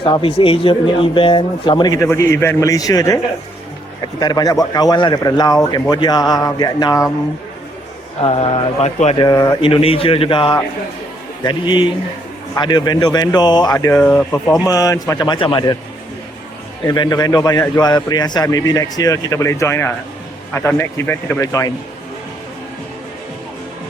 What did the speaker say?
Southeast Asia punya event. Selama ni kita pergi event Malaysia je. Kita ada banyak buat kawan lah daripada Laos, Cambodia, Vietnam. Lepas tu ada Indonesia juga. Jadi ada vendor-vendor, ada performance, macam-macam ada. Eh, vendor-vendor banyak jual perhiasan. Maybe next year kita boleh join lah. Atau next event kita boleh join.